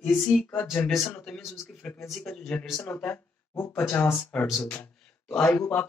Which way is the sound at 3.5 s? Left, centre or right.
Left.